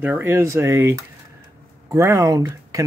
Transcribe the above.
There is a ground